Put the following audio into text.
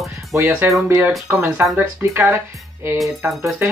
Voy a hacer un video comenzando a explicar tanto este